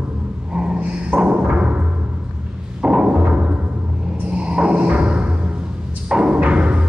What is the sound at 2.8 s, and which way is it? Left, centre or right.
Timpani, right.